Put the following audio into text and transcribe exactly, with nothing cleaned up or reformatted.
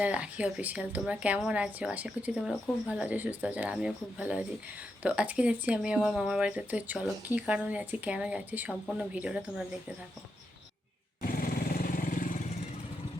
রাখি অফিসিয়াল। তোমরা কেমন আছো? আশা করছি তোমরা খুব ভালো আছো, সুস্থ আছো, আর আমিও খুব ভালো আছি। তো আজকে যাচ্ছি আমি আমার মামার বাড়িতে। তো চলো, কী কারণে যাচ্ছি, কেন যাচ্ছি, সম্পূর্ণ ভিডিওটা তোমরা দেখতে থাকো।